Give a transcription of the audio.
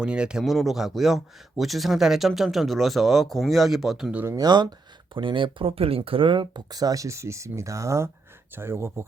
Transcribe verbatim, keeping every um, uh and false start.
본인의 대문으로 가고요. 우측 상단에 점점점 눌러서 공유하기 버튼 누르면 본인의 프로필 링크를 복사하실 수 있습니다. 자, 요거.